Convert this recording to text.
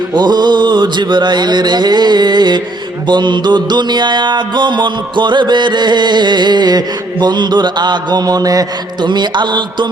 ও জিবরাইল রে, বন্ধু দুনিয়ায় আগমন করবে রে, বন্ধুর আগমনে তুমি।